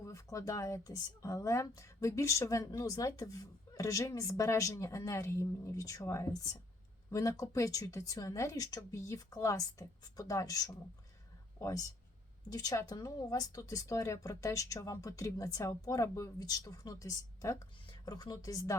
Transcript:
Ви вкладаєтесь, але ви більше, ну, знаєте, в режимі збереження енергії, мені відчувається. Ви накопичуєте цю енергію, щоб її вкласти в подальшому. Ось. Дівчата, ну, у вас тут історія про те, що вам потрібна ця опора, аби відштовхнутись, так? Рухнутись далі.